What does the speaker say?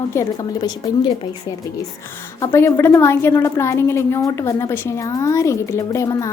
നോക്കിയായിരുന്നു കമ്മൽ, പക്ഷേ ഭയങ്കര പൈസയായിരുന്നു കേസ്. അപ്പോൾ ഇവിടെ നിന്ന് വാങ്ങിക്കാന്നുള്ള പ്ലാനിങ്ങിൽ ഇങ്ങോട്ട് വന്ന, പക്ഷേ ഞാൻ ആരെയും കിട്ടില്ല. ഇവിടെ ആകുമ്പോൾ.